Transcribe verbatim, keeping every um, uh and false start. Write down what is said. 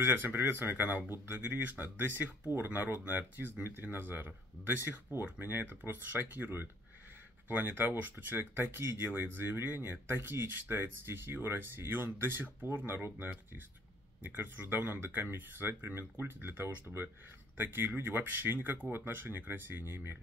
Друзья, всем привет, с вами канал Будда Гришна. До сих пор народный артист Дмитрий Назаров. До сих пор меня это просто шокирует. В плане того, что человек такие делает заявления, такие читает стихи о России, и он до сих пор народный артист. Мне кажется, уже давно надо комиссию создать при Минкульте для того, чтобы такие люди вообще никакого отношения к России не имели.